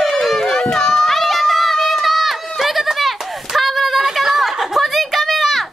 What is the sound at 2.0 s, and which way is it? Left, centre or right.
Run, centre.